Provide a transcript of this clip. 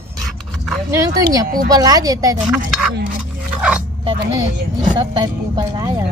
Nên tôi nhà pu ba lá gì tay đó mà. Tay đó này đi sắp tay pu ba lá rồi.